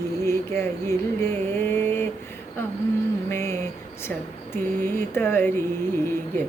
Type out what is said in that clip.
അമ്മേ ശക്തി തരീക.